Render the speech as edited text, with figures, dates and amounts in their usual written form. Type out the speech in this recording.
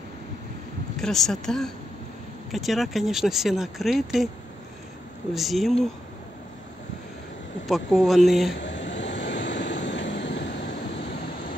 Красота. Катера, конечно, все накрыты в зиму, упакованные.